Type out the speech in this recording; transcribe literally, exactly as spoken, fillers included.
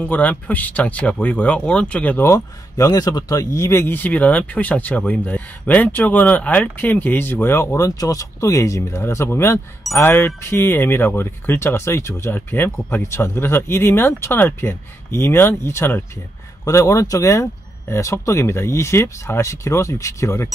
동그란 표시 장치가 보이고요. 오른쪽에도 영에서부터 이백이십이라는 표시 장치가 보입니다. 왼쪽은 RPM 게이지고요. 오른쪽은 속도 게이지입니다. 그래서 보면 알피엠이라고 이렇게 글자가 써 있죠. 그죠? RPM 곱하기 천. 그래서 일이면 천 RPM, 이면 이천 RPM. 그 다음에 오른쪽엔 속도계입니다. 이십, 사십 킬로미터, 육십 킬로미터 이렇게.